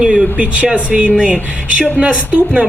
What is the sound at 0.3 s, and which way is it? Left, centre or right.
A woman's voice, right.